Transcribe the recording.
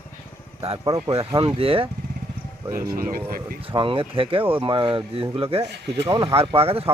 তারপরে প্রশাসন যেয়ে ওই সঙ্গে থেকে ওই জিনিসগুলোকে কিছু কেমন হাড় পাওয়া গেছে। সব।